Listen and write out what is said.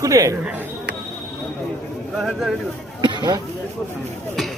করে।